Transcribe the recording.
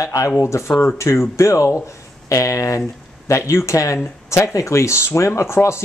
I will defer to Bill, and that you can technically swim across.